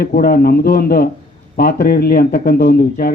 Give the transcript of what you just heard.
ಕೂಡ ನಮ್ಮದು ಒಂದು ಪಾತ್ರ ಇರಲಿ ಅಂತಕ್ಕಂಥ ಒಂದು ವಿಚಾರ.